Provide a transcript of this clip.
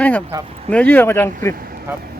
ไหมครับ ครับ เนื้อเยื่อมาจากอังกฤษ ครับ